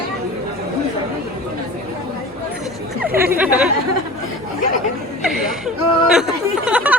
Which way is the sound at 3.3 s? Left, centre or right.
Centre.